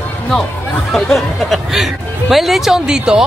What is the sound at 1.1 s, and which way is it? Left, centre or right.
Speech, centre.